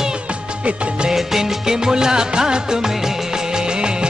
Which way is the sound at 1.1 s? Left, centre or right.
Centre.